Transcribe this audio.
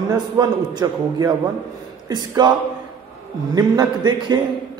-1, उच्चक हो गया 1। इसका निम्नक देखें।